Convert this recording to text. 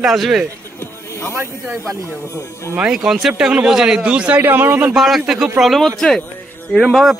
আসবে। আমার কিছু, আমি পালিয়ে যাবো। মাই কনসেপ্ট এখনো বোঝেনি। দু সাইডে আমার মতন পা রাখতে খুব প্রবলেম হচ্ছে, এরকম ভাবে।